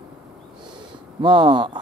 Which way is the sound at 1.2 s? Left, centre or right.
Centre.